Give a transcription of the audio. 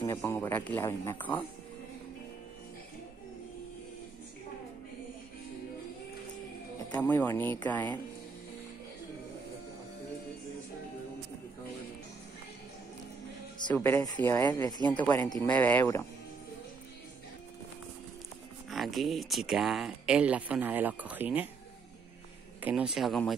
Me pongo por aquí, la veis mejor. Está muy bonita, ¿eh? Su precio es de 149 euros. Aquí, chicas, es la zona de los cojines, que no sea como